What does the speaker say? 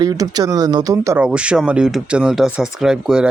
YouTube চ্যানেলে নতুন তারা অবশ্যই আমার ইউটিউব চ্যানেলটা সাবস্ক্রাইব করে।